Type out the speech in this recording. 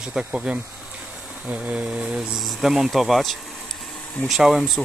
Że tak powiem, zdemontować. Musiałem,